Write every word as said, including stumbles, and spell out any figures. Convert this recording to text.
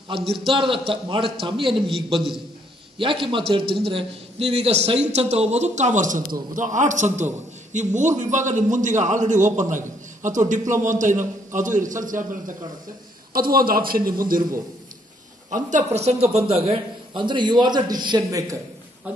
ಆ ನಿರ್ಧಾರದ ತ ಮಾಡೋ ಸಮಯ ನಿಮ್ಗೆ ಈಗ ಬಂದಿದೆ. ಯಾಕೆ ಮಾತು ಹೇಳ್ತೀನಿ ಅಂದರೆ, ನೀವೀಗ ಸೈನ್ಸ್ ಅಂತ ಹೋಗ್ಬೋದು, ಕಾಮರ್ಸ್ ಅಂತ ಹೋಗ್ಬೋದು, ಆರ್ಟ್ಸ್ ಅಂತ ಹೋಗ್ಬೋದು. ಈ ಮೂರು ವಿಭಾಗ ನಿಮ್ಮ ಮುಂದೀಗ ಆಲ್ರೆಡಿ ಓಪನ್ ಆಗಿದೆ. ಅಥವಾ ಡಿಪ್ಲೊಮೊ ಅಂತ ಏನೋ ಅದು S L C ಆದ್ಮೇಲೆ ಅಂತ ಕಾಣುತ್ತೆ, ಅದು ಒಂದು ಆಪ್ಷನ್ ನಿಮ್ಮ ಮುಂದೆ ಇರ್ಬೋದು. ಅಂಥ ಪ್ರಸಂಗ ಬಂದಾಗ ಅಂದರೆ you are the decision maker.